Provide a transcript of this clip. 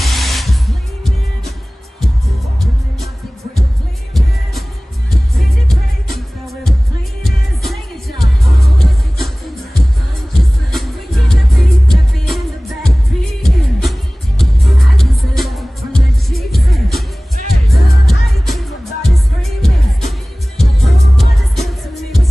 Leaning, walking out the grill gleaming. Candy paint, keep that whip cleaning. Sing it, y'all. Always be talking about country slang. We keep the beat peppy in the back beating. I get so love from the cheeks and love how you keep my body screaming. What is good to me.